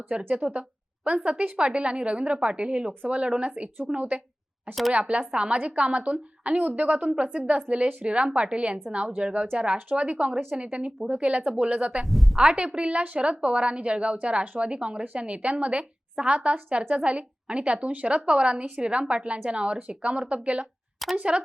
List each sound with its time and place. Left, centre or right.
0.1 s a woman's voice: right
12.0 s a woman's voice: centre
12.4 s a woman's voice: centre